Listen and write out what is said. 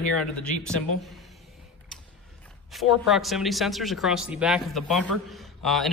Here under the Jeep symbol. 4 proximity sensors across the back of the bumper. In